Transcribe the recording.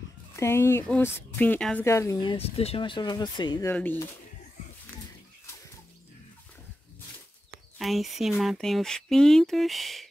Tem as galinhas. Deixa eu mostrar pra vocês ali. Aí em cima tem os pintos.